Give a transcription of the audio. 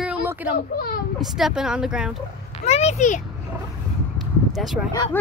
Look at him. He's stepping on the ground. Let me see it. That's right.